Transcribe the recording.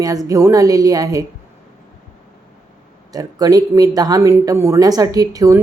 आज घेऊन आलेली आहे. तर कणिक मी 10 मिनटं मुरण्यासाठी ठेवून.